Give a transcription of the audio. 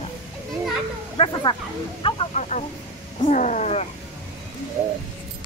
Ruff, ruff, ruff. Au, au, au, au.